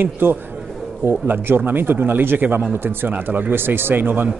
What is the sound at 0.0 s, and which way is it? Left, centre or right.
Speech, right.